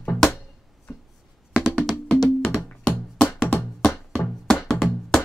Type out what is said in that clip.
(no speech)